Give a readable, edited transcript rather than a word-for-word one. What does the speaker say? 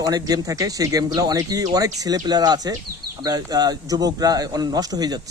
অনেক গেম থাকে, সেই গেমগুলো অনেক ছেলেপেলেরা আছে, আমরা যুবকরা নষ্ট হয়ে যাচ্ছে।